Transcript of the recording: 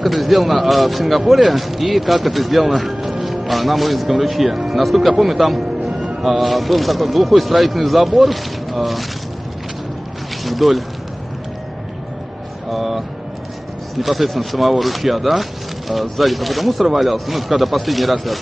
Как это сделано в Сингапуре и как это сделано на Муинском ручье. Насколько я помню, там был такой глухой строительный забор вдоль непосредственно самого ручья, да, сзади какой-то мусор валялся. Ну, когда последний раз я